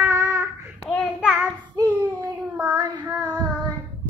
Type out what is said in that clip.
And that's in my heart.